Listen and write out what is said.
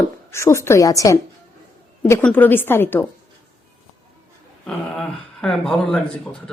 সুস্থই আছেন। দেখুন পুরো বিস্তারিত। হ্যাঁ, ভালো লাগছে কথাটা।